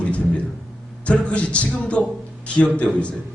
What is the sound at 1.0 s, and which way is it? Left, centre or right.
A man's voice, left.